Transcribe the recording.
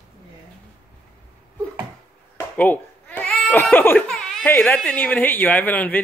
Yeah. Oh. Hey, that didn't even hit you. I have it on video.